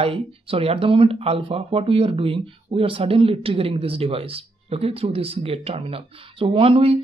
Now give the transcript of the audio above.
At the moment alpha, what we are doing, we are suddenly triggering this device, okay, through this gate terminal. So one we